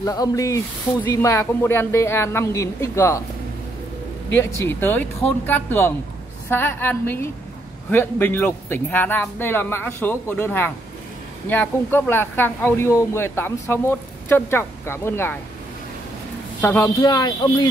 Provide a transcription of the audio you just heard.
Là âm ly Fujima có model DA5000XG. Địa chỉ tới thôn Cát Tường, xã An Mỹ, huyện Bình Lục, tỉnh Hà Nam. Đây là mã số của đơn hàng. Nhà cung cấp là Khang Audio 1861. Trân trọng cảm ơn ngài. Sản phẩm thứ hai, âm ly.